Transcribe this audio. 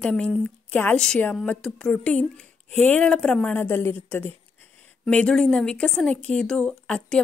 Vitamin, calcium ಮತ್ತು protein ಹೇರಳ ಪ್ರಮಾಣದಲ್ಲಿರುತ್ತದೆ. ಮೆದುಳಿನ ವಿಕಸನಕ್ಕೆ ಇದು.